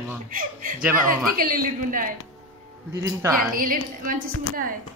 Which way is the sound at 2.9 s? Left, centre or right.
Centre.